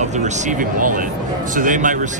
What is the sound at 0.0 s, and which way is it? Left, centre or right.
Speech, right.